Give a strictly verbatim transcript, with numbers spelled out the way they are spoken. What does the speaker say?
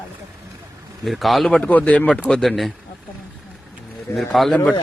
మీరు కాళ్ళు పట్టుకోవద్దు, ఏం పట్టుకోవద్దండి. మీరు కాళ్ళు ఏం పట్టు.